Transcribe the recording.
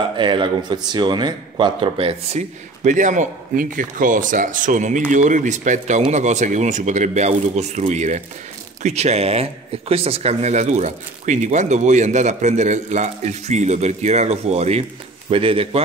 È la confezione, 4 pezzi. Vediamo in che cosa sono migliori rispetto a una cosa che uno si potrebbe autocostruire. Qui c'è questa scannellatura, quindi quando voi andate a prendere il filo per tirarlo fuori, vedete qua.